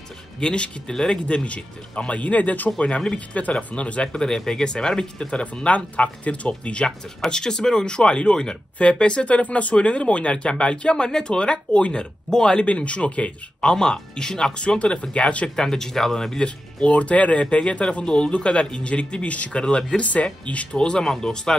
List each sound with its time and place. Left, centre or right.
0.4 s speech: left
1.2 s speech: left
2.8 s speech: left
4.1 s speech: centre
5.3 s speech: left
7.2 s speech: centre
9.3 s speech: left; by 12.6 s centre
12.6 s speech: left
13.7 s speech: centre
15.5 s speech: centre
16.4 s speech: left
20.8 s speech: left